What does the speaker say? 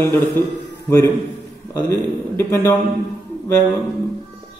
അടുത്ത് വരും. അതിൽ ഡിപ്പെൻഡ് ഓൺ.